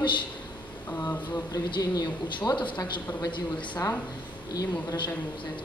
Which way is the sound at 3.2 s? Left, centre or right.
Left.